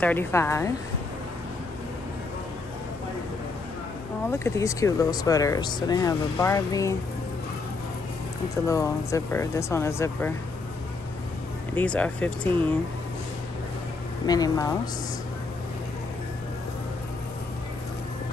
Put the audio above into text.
35. Oh, look at these cute little sweaters. So they have a Barbie. It's a little zipper. This one a zipper. These are 15. Minnie Mouse.